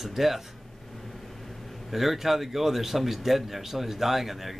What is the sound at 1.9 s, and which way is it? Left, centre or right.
Speech, centre.